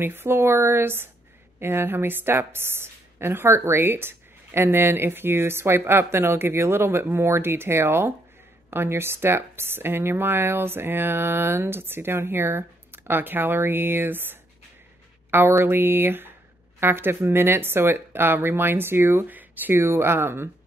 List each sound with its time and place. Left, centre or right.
0.0 s a woman's voice: right
15.6 s a woman's voice: right
19.8 s a woman's voice: right